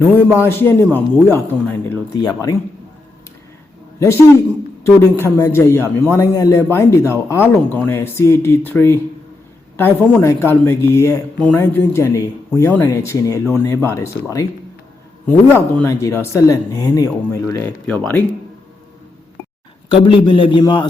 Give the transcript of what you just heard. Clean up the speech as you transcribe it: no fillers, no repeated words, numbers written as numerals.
နိုဝင်ဘာ10ရက်နေ့မှာမိုးရွာသွန်းနိုင်တယ်လို့သိရပါတယ်။လက်ရှိကြိုတင်ခန့်မှန်းချက်အရမြန်မာနိုင်ငံအလယ်ပိုင်းဒေသကိုအားလွန်ကောင်းတဲ့ CAT3 တိုင်ဖုန်းမုန်တိုင်းကာလမကီရဲ့မုန်တိုင်းကြွင်းကျန်တွေဝင်ရောက်နိုင်တဲ့အခြေအနေအလွန်နည်းပါတယ်ဆိုပါတယ်။မိုးရွာသွန်းနိုင်ခြေတော့ဆက်လက်နည်းနေဦးမယ်လို့လည်းပြောပါတယ်။ကပလီပင်လယ်ပြင်မှာ။